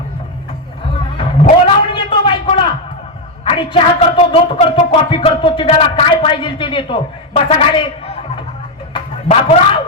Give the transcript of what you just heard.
बोलावून घेतो बायकोला आणि चहा करतो, दूध करतो, कॉफी करतो, तिघाला काय पाहिजे ते देतो. बसा खाली बापूराव.